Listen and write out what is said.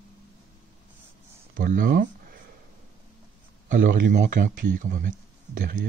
Voilà. Alors, il lui manque un pied qu'on va mettre derrière.